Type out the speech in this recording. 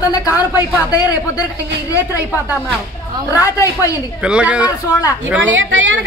కానుపు అయిపోద్ది, రేపొద్దున రేత్రి అయిపోద్ది అన్నారు. రాత్రి అయిపోయింది. పిల్లకి.